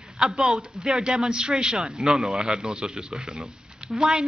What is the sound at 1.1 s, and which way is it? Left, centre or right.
A man's voice, right.